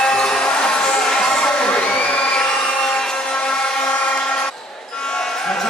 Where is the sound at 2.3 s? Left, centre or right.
Centre.